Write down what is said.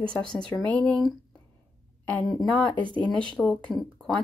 The substance remaining, N naught is the initial quantity.